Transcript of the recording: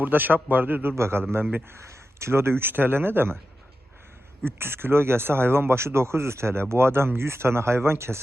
Burada şap var diyor. Dur bakalım ben bir kiloda 3 TL ne demek? 300 kilo gelse hayvan başı 900 TL. Bu adam 100 tane hayvan kesse.